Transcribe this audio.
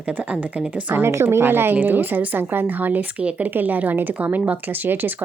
కదా, అందుకని అన్నట్లు మీరు ఎలా ఎంజాయ్ చేశారు సంక్రాంతి హాలిడేస్కి, ఎక్కడికి వెళ్ళారు అనేది కామెంట్ బాక్స్లో షేర్ చేసుకో.